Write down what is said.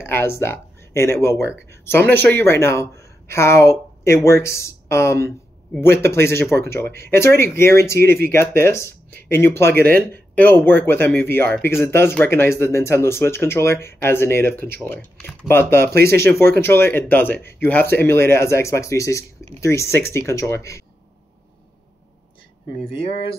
As that, and it will work. So I'm going to show you right now how it works with the PlayStation 4 controller. It's already guaranteed if you get this and you plug it in, it'll work with EmuVR because it does recognize the Nintendo Switch controller as a native controller. But the PlayStation 4 controller, it doesn't. You have to emulate it as an Xbox 360 controller. EmuVR is